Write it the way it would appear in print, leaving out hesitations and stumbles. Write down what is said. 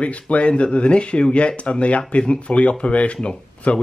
Explained that there's an issue yet and the app isn't fully operational. So